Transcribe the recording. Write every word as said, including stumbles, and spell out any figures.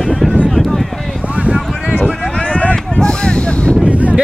Oh.